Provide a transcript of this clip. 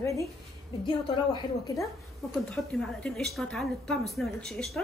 الزبادي بيديها طراوه حلوة كده. ممكن تحطي معلقتين قشطه تعلي الطعم، بس أنا ما لقيتش قشطه.